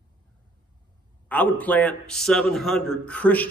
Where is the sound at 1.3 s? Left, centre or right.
Centre.